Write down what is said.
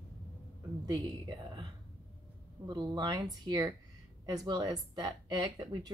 The little lines here, as well as that egg that we drew.